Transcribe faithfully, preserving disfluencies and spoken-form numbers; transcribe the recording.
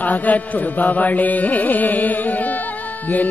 அகற்றுபவளே.